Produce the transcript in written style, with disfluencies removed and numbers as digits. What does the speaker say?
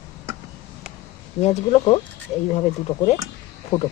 পেঁয়াজগুলোকেও এইভাবে দুটো করে ফুটো।